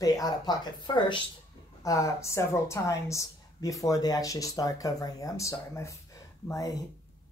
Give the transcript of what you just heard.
Pay out of pocket first several times before they actually start covering you. I'm sorry, my